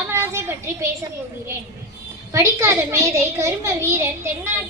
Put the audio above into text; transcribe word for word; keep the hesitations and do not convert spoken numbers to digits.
காமராஜை பற்றி பேசப் போகிறேன். படிக்காத மேதை, கரும வீரர், தென்னாட்டு.